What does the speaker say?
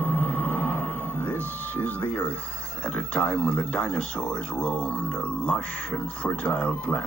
This is the Earth at a time when the dinosaurs roamed a lush and fertile planet.